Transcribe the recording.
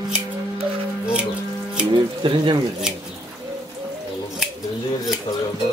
Ne oldu? Yemeği bitirince mi geleceksin? Oğlum bitirince geleceğiz tabii.